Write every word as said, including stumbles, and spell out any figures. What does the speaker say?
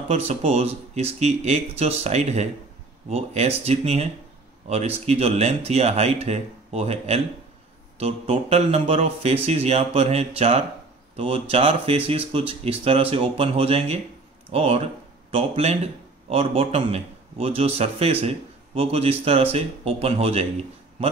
पर सपोज इसकी एक जो साइड है वो एस जितनी है और इसकी जो लेंथ या हाइट है वो है एल। तो total number of faces यहाँ पर हैं चार, तो वो चार फेसेस कुछ इस तरह से ओपन हो जाएंगे और टॉप लैंड और बॉटम में वो जो सरफेस है वो कुछ इस तरह से ओपन हो जाएगी।